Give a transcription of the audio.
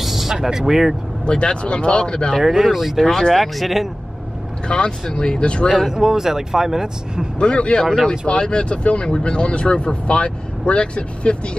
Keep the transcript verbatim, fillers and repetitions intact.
That's weird. Like, that's what I'm talking about. There it is. Literally, There's your accident. Constantly, this road. And what was that, like five minutes? Literally, yeah, literally five minutes of filming. We've been on this road for five. We're at exit fifty.